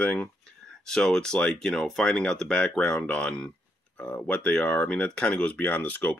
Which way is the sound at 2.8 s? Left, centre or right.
Left.